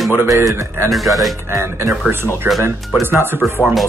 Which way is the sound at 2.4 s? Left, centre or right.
Right.